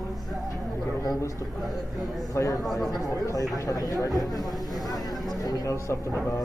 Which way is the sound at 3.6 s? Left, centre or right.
Left.